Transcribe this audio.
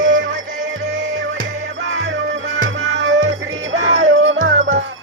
जय देव जय बाळू मामा, ओ श्री बाळू मामा.